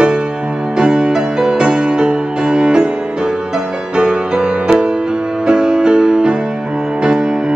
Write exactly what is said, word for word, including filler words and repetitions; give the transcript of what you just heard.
(no speech)